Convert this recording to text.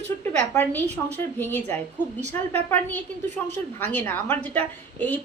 ছোট্ট ব্যাপার নিয়েই সংসার ভেঙে যায়, খুব বিশাল ব্যাপার নিয়ে কিন্তু সংসার ভাঙে না। আমার যেটা এই।